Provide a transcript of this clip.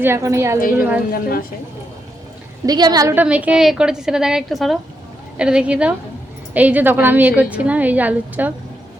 যে এখন এই আলুগুলো ভাজছে। দেখি আমি আলুটা মেখে এ করেছি, সেটা দেখা একটু সরো, এটা দেখিয়ে দাও। এই যে তখন আমি এ করছিলাম, এই যে আলুর চপ।